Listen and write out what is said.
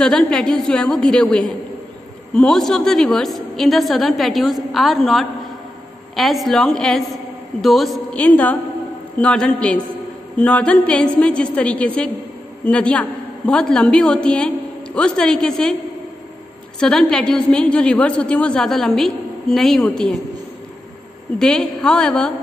Southern plateaus जो हैं वो घिरे हुए हैं। Most of the rivers in the southern plateaus are not as long as those in the northern plains. Northern plains में जिस तरीके से नदियाँ बहुत लंबी होती हैं, उस तरीके से सदर्न प्लेट्यूज में जो रिवर्स होती हैं वो ज़्यादा लंबी नहीं होती हैं। They however